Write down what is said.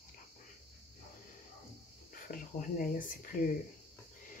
نفرغو هنايا، c'est plus.